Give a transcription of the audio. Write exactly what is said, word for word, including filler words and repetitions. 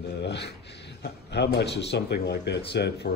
Uh, how much is something like that said for